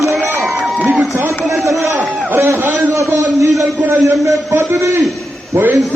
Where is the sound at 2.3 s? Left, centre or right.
Right.